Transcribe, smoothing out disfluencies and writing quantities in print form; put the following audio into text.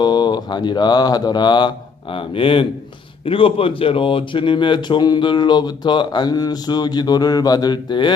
하니라 하더라. 아멘. 일곱 번째로 주님의 종들로부터 안수 기도를 받을 때에.